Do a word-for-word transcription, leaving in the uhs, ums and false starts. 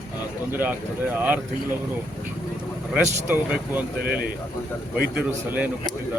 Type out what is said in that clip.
ತೊಂದರೆ ಆಗ್ತದೆ. ಆರು ತಿಂಗಳವರು ರೆಸ್ಟ್ ತಗೋಬೇಕು ಅಂತ ಹೇಳಿ ವೈದ್ಯರು ಸಲಹೆಯನ್ನು ಕೊಟ್ಟಿದ್ದಾರೆ.